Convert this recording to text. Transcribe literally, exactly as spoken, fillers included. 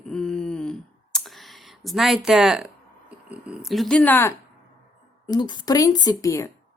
Знаєте, людина, ну, в принципі,